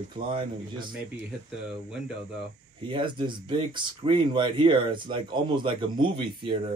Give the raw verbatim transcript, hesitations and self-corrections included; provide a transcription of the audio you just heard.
Recline and just maybe you hit the window though. He has this big screen right here. It's like almost like a movie theater.